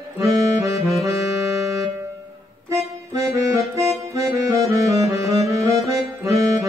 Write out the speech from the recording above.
(no speech)